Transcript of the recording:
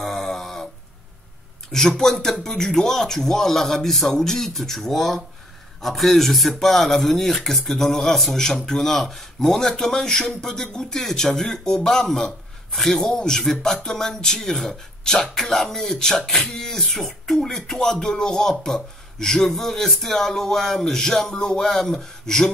Je pointe un peu du doigt, tu vois, l'Arabie Saoudite, tu vois. Après, je sais pas à l'avenir qu'est-ce que donnera son championnat. Mais honnêtement, je suis un peu dégoûté. Tu as vu Obama, frérot, je vais pas te mentir. Tu as clamé, tu as crié sur tous les toits de l'Europe. Je veux rester à l'OM, j'aime l'OM, je